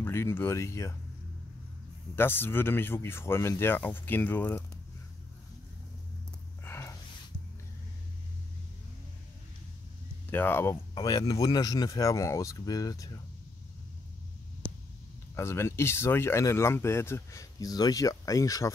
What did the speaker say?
Blühen würde hier. Das würde mich wirklich freuen, wenn der aufgehen würde. Ja, aber er hat eine wunderschöne Färbung ausgebildet. Ja. Also wenn ich solch eine Lampe hätte, die solche Eigenschaften